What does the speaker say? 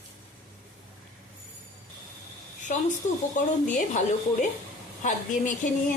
সমস্ত উপকরণ দিয়ে ভালো করে হাত দিয়ে মেখে নিয়ে।